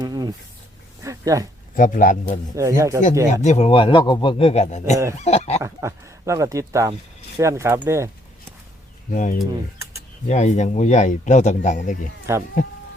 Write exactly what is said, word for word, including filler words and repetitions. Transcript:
อืมใช่ กับหลานเพิ่น เออยายกับ เสี้ยน แก่ แหนบนี่เพิ่นว่าเราก็เบิ่งคือกันอันนี้ เออ แล้วก็ติดตามแฟนคลับเด้ ยายยายยังบ่ยายเราดังๆตะกี้ ครับ